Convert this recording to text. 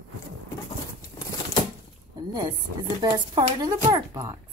And this is the best part of the BarkBox.